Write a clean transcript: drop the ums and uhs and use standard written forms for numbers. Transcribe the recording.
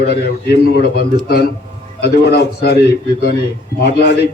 కూడా నేను టీంను కూడా పంపిస్తాను. అది కూడా ఒకసారి మీతోని మాట్లాడి.